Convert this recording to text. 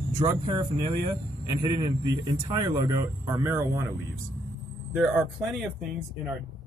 Drug paraphernalia, and hidden in the entire logo are marijuana leaves. There are plenty of things in our